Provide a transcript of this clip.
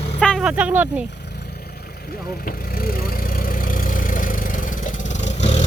สั่งเขาจากรถนี่ เอาที่รถ